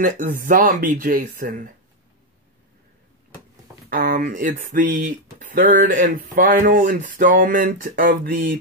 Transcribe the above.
Zombie Jason. It's the third and final installment of the